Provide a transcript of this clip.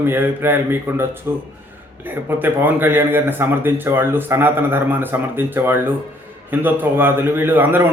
మీ అభిప్రాయాలు మీకుండొచ్చు. లేకపోతే పవన్ కళ్యాణ్ గారిని సమర్థించే వాళ్ళు, సనాతన ధర్మాన్ని సమర్థించే వాళ్ళు, హిందుత్వవాదులు, వీళ్ళు అందరూ.